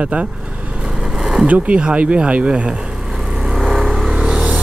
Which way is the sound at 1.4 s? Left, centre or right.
Right.